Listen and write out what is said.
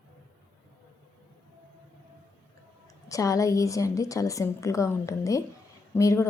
చాలా ఈజీ అండి, చాలా సింపుల్గా ఉంటుంది. మీరు కూడా.